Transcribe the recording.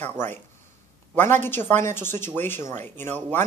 Account right? Why not get your financial situation right? You know, why